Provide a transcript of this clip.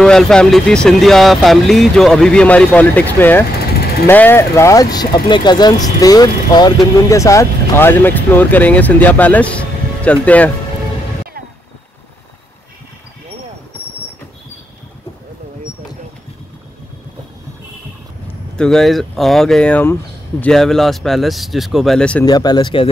Royal family थी Scindia family, जो अभी भी हमारी पॉलिटिक्स में है। मैं राज अपने कज़न्स देव और गुनगुन के साथ आज हम एक्सप्लोर करेंगे सिंधिया पैलेस। चलते हैं। तो गाइस आ गए हम जयविलास पैलेस, जिसको पहले सिंधिया पैलेस कहते।